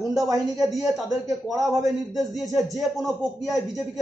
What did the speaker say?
গুন্ডা বাহিনীকে দিয়ে তাদেরকে কড়াভাবে নির্দেশ দিয়েছে যে কোনো প্রক্রিয়ায় বিজেপিকে।